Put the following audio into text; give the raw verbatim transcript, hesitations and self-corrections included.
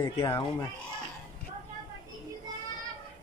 लेके आया हूँ मैं।